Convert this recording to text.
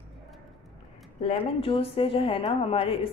Lemon juice से जो है ना हमारे।